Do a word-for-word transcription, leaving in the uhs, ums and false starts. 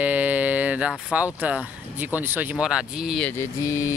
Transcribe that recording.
É, da falta de condições de moradia, de, de